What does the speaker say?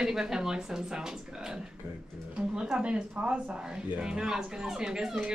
Everything with him looks and sounds good. Okay, good. Look how big his paws are. Yeah. I know, I was gonna say, I'm guessing you